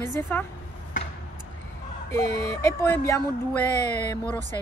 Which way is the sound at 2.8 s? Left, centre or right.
Centre.